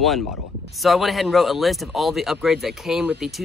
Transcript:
model. So I went ahead and wrote a list of all the upgrades that came with the